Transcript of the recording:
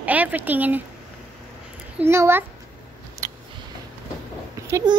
Everything, and you know what? Let me